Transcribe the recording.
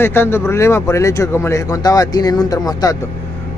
Es tanto problema por el hecho de que, como les contaba, tienen un termostato.